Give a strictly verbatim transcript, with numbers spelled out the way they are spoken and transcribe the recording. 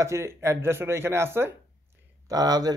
Address হলো এখানে আছে তাদের।